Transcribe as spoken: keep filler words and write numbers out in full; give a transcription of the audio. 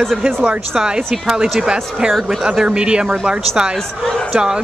Because of his large size, he'd probably do best paired with other medium or large size dogs.